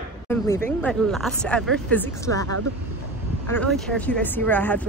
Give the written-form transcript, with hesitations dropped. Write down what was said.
I'm leaving my last ever physics lab. I don't really care if you guys see where I had